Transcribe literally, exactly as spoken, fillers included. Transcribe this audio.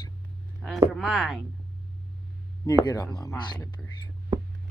Those are mine. You get off mommy's Those are mine. slippers.